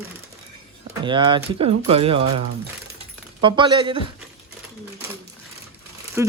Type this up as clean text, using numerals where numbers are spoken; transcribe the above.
યાર, ઠીક, શું કર્યું હવે? આમ પપ્પા લે જતા. તું.